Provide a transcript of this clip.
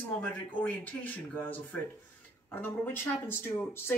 Axisymmetric orientation, guys, of it. A number which happens to say.